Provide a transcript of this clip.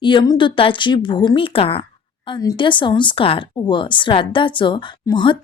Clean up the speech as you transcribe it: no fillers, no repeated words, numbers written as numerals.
यमदूताची भूमिका, अंत्यसंस्कार व श्राद्धाचं महत्त्व.